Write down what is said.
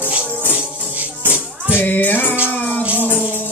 Te amo.